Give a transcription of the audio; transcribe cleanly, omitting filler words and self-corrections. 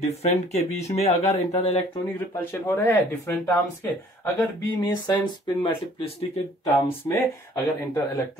Different के बीच में अगर inter electronic repulsion हो रहा है डिफरेंट टर्म्स के, अगर बी में same spin multiplicity के टर्म्स में अगर इंटर।